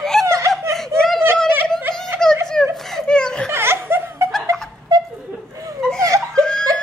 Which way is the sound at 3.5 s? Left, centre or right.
Right.